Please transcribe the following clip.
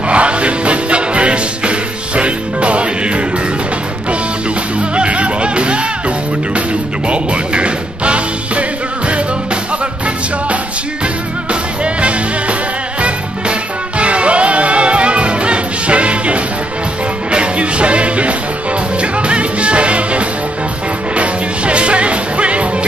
I can put the bass in, shake for you. I can play the rhythm of the guitar too, yeah. Oh, shake it, make you shake it, can I make you shake it, make you shake it.